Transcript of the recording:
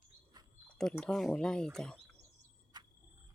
ต้นทองอุไรจ้ะ